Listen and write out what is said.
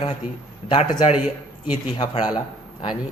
राहते, दाट जाळी येते ह्या फळाला आणि.